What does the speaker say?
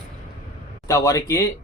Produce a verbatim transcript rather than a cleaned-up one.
ఇంతవరకే.